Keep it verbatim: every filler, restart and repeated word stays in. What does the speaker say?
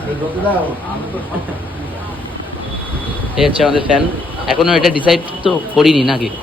এই হচ্ছে আমাদের ফ্যান। এখনো এটা ডিসাইড তো করিনি নাকি?